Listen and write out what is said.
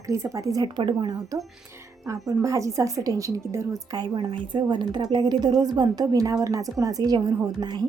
भाकरी चपाती झटपट बनवतो आपण. भाजीचं असतं टेन्शन की दररोज काय बनवायचं. वरण तर आपल्या घरी दररोज बनतं, बिना वरणाचं कुणाचंही जेवण होत नाही.